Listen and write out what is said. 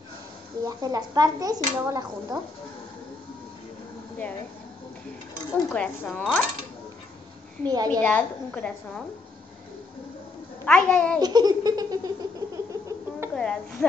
Voy a hacer las partes y luego las junto. Ya ves. Un corazón. Mira, mirad, un corazón. ¡Ay, ay, ay! Un corazón.